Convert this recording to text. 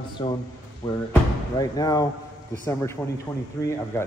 Stone, where right now, December 2023, I've got